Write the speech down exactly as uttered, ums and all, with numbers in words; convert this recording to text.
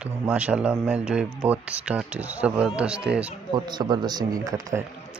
तो माशाल्लाह मेल जो है बहुत स्टार्ट ज़बरदस्त है, बहुत ज़बरदस्त सिंगिंग करता है।